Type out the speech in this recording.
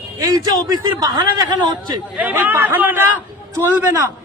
এই যে ওবিসির বাহানা দেখানো হচ্ছে, এই বাহানাটা চলবে না।